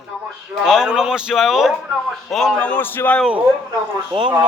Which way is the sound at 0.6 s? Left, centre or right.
Centre.